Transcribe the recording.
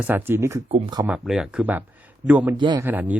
ษาจีนนี่คือกุมขมับเลยอะคือแบบดวงมันแย่ขนาดนี้